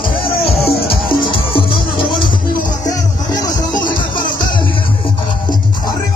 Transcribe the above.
Todos nuestros buenos amigos vaqueros, también nuestra música es para ustedes, mi gente. Arriba.